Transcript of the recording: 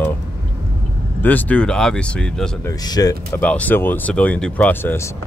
This dude obviously doesn't know shit about civilian due process.